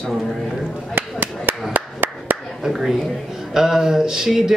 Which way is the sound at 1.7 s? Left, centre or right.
Right.